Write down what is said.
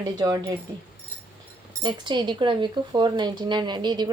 జార్జెట్ది. Next ఇది కూడా మీకు 499 అండి. ఇది.